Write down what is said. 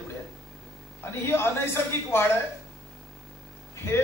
आणि ही अनैसर्गिक वाढ आहे. हे.